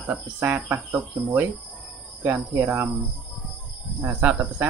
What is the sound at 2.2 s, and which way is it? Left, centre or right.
Speech, right.